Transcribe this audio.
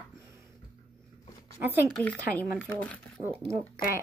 I think these tiny ones will work great.